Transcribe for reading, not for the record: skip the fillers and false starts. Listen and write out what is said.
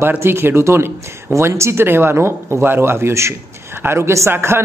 લાભાર્થી ખેડૂતોને વંચિત રહેવાનો વારો આવ્યો છે. આરોગ્ય શાખા.